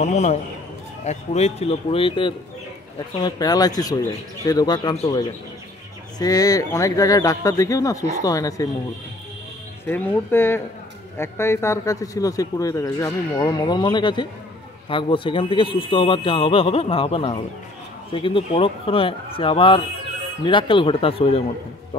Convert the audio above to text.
জন্ম নয়, এক পুরোহিত ছিল, পুরোহিতের একসময় প্যারালাইসিস হয়ে যায়, সে রোগাক্রান্ত হয়ে যায়। সে অনেক জায়গায় ডাক্তার দেখিয়েও না সুস্থ হয় না। সেই মুহূর্তে একটাই তার কাছে ছিল, সেই পুরোহিতের কাছে, আমি মদনমোহনের কাছে থাকবো, সেখান থেকে সুস্থ হবার যা হবে হবে, না হবে না হবে। সে কিন্তু পরক্ষণে সে আবার মিরাক্কেল ঘটে তার শরীরের মধ্যে।